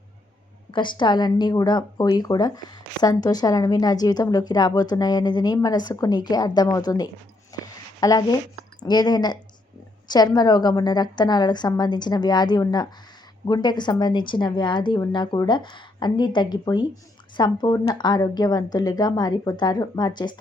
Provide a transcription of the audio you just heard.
కష్టాలన్నీ కూడా పోయి కూడా సంతోషాలనేవి నా జీవితంలోకి రాబోతున్నాయి అనేది నీ మనసుకు నీకే అర్థమవుతుంది. అలాగే ఏదైనా చర్మ రోగం ఉన్న, రక్తనాళాలకు సంబంధించిన వ్యాధి ఉన్న, గుండెకు సంబంధించిన వ్యాధి ఉన్నా కూడా అన్నీ తగ్గిపోయి సంపూర్ణ ఆరోగ్యవంతులుగా మారిపోతారు, మార్చేస్తారు.